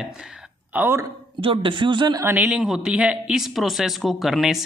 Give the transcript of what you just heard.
और जो diffusion annealing होती है, इस प्रोसेस को करने से।